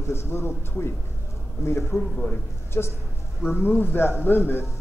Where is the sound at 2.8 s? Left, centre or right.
Left.